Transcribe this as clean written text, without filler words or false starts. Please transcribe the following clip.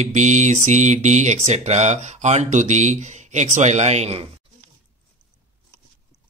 B, C, D, etc. onto the XY line.